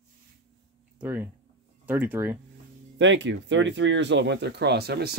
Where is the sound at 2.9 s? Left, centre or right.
Right.